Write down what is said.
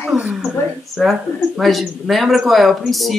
Certo? Mas lembra qual é o princípio.